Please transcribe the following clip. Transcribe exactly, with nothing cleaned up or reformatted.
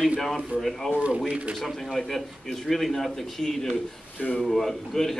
Down for an hour a week or something like that is really not the key to, to uh, good